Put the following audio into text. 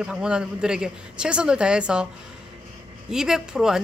방문하는 분들에게 최선을 다해서 200%